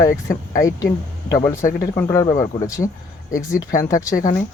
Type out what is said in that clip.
XM i10 double সার্কিটের controller ব্যবহার করেছি। এক্সিট ফ্যান থাকছে এখানে।